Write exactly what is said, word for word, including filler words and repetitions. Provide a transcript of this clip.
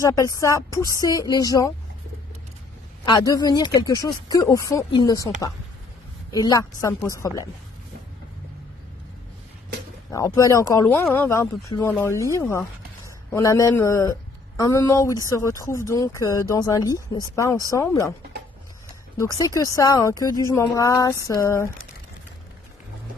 J'appelle ça pousser les gens à devenir quelque chose que, au fond, ils ne sont pas. Et là, ça me pose problème. Alors, on peut aller encore loin, hein, on va un peu plus loin dans le livre. On a même euh, un moment où ils se retrouvent donc euh, dans un lit, n'est-ce pas, ensemble. Donc c'est que ça, hein, que du je m'embrasse. Euh...